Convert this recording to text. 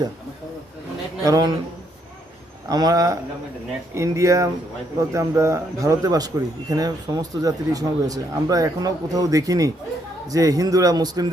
কারণ আমরা ইন্ডিয়া বলতে আমরা ভারতে বাস করি, এখানে সমস্ত জাতিরই সমাবেশ আছে। আমরা এখনও কোথাও দেখিনি যে হিন্দুরা মুসলিম।